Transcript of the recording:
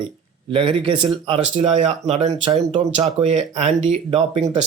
ലഹരിക്കേസിൽ അറസ്റ്റിലായ നടൻ Shine Tom ചാക്കോയെ anti doping.